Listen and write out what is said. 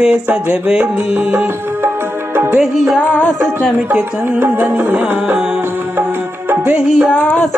सजबेली, देहिया से चमके चंदनिया, देहिया।